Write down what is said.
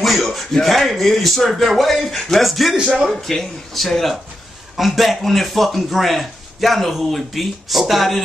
Will. You came here, you surfed that wave. Let's get it, y'all. Okay, check it out. I'm back on that fucking grind. Y'all know who it be. Started.